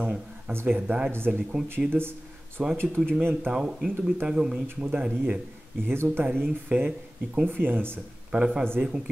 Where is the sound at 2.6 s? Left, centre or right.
Centre.